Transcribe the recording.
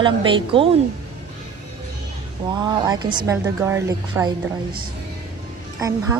Walang bacon. Wow, I can smell the garlic fried rice. I'm hungry.